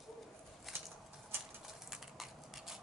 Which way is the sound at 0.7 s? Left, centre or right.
Centre.